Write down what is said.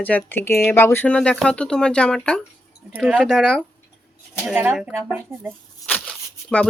বাজার থেকে। বাবু সোনা, দেখাও তো তোমার জামাটা, একটু উঠে দাঁড়াও। বাবু।